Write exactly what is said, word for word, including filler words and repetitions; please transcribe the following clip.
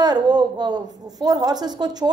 वो four horses को छोड़।